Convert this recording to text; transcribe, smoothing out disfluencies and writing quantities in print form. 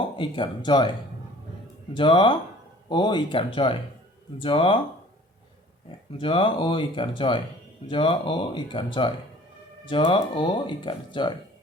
ইকার জয়, জ ও ইকার জয়, জ জ ও ইকার জয়, জ ও ইকার জয়, জ ও ইকার জয়।